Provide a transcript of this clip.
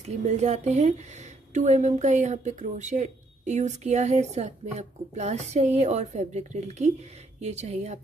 मिल जाते हैं। 2 mm का यहाँ पे क्रोशेट यूज़ किया है, साथ में आपको प्लास चाहिए और फैब्रिक रिल की ये चाहिए। आप।